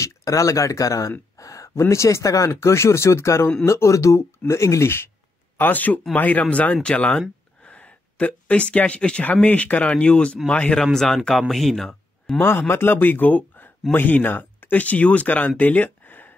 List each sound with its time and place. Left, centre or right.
0.0 s speech: left
5.6 s speech: left; by 11.9 s centre
12.4 s speech: left